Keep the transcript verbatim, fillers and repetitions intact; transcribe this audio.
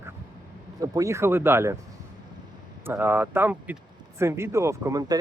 Поїхали далі. А, Там під цим відео в коментарях.